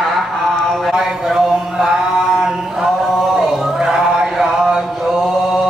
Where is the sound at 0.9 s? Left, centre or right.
Centre.